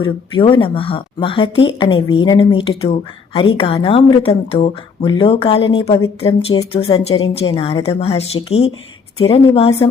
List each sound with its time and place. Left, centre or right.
0.0 s a woman's voice: centre